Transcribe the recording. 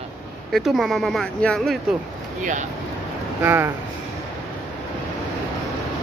Itu mama-mamanya lu itu. Iya. Nah.